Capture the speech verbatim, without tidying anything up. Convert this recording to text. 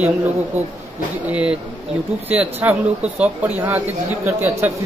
हम लोगों को यूट्यूब से अच्छा हम लोगों को शॉप पर यहाँ आके विजिट करके अच्छा।